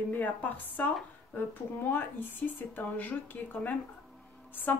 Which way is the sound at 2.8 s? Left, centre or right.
Left.